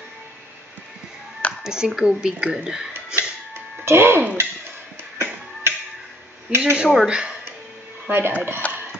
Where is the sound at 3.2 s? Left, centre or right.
Right.